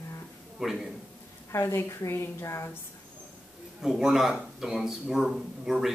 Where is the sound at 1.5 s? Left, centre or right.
Left.